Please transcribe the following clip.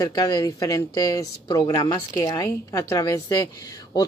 Acerca de diferentes programas que hay a través de.